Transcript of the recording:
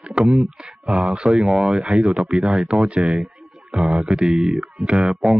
咁啊，所以我喺度特別咧係多謝佢哋嘅幫。